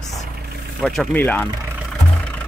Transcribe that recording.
Vagy csak Milán.